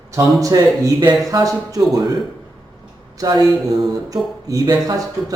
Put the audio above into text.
전체 240쪽을 짜리 쪽 240쪽짜리.